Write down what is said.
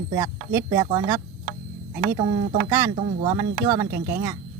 เปลือกเล็ดเปลือกก่อนครับ อันนี้ตรงก้านตรงหัวมันที่ว่ามันแข็งๆอ่ะ